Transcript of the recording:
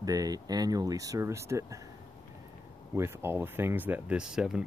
They annually serviced it with all the things that this 7.